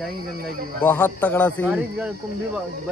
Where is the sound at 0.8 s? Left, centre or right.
Centre.